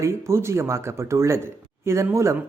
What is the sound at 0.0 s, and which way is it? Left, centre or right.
Speech, right.